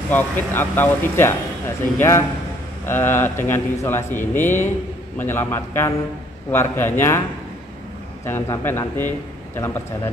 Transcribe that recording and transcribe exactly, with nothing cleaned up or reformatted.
COVID atau tidak, sehingga eh, dengan diisolasi ini menyelamatkan keluarganya, jangan sampai nanti dalam perjalanan.